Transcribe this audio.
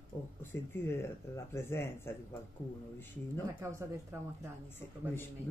O sentire la presenza di qualcuno vicino. La causa del trauma cranico, Sì, probabilmente.